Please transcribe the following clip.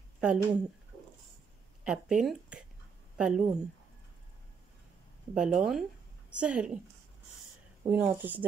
Balloon. A pink balloon. بالون زهري. We notice.